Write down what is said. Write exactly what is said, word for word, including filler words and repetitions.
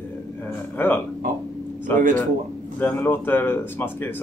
eh, öl. Ja, då är vi Så att, eh, två. Den låter smaskig.